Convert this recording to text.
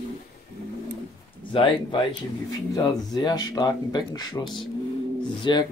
Seidenweiche Bifida, sehr starken Beckenschluss, sehr